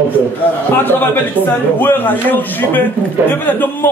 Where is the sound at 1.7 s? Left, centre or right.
Left.